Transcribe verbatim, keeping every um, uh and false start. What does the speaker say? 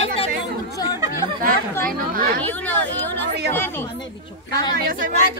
Este con un short bien corto y uno y unos tenis. Para el veinticuatro.